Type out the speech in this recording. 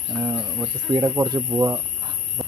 കുറച്ച് സ്പീഡൊക്കെ കുറച്ച് പോവുക.